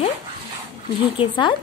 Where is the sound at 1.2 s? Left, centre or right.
Centre.